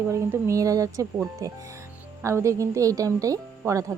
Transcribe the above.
এবারে কিন্তু মেয়েরা যাচ্ছে পড়তে, আর ওদের কিন্তু এই টাইমটাই পড়া থাকে।